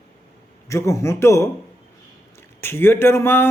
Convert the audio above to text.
જોકે હું તો થિયેટરમાં.